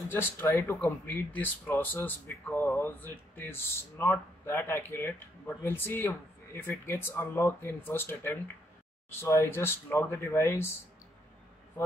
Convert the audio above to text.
Just try to complete this process because it is not that accurate, but we'll see if it gets unlocked in first attempt. So I just lock the device.